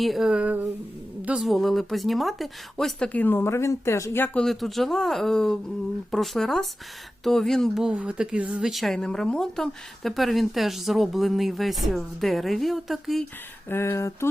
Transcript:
Дозволили познімати. Ось такий номер. Він теж, я коли тут жила прошлий раз, то він був такий з звичайним ремонтом. Тепер він теж зроблений весь в дереві. Отакий. Тут.